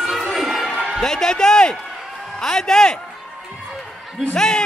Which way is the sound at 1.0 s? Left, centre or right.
Centre.